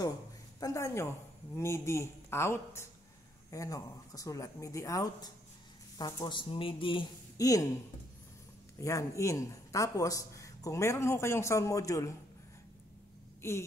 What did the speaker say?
So, tandaan nyo, MIDI out. Ayan o, kasulat. MIDI out. Tapos MIDI in. Ayan, in. Tapos, kung meron ho kayong sound module,